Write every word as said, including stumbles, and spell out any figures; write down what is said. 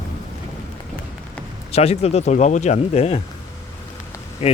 자식들도 돌봐보지 않는데.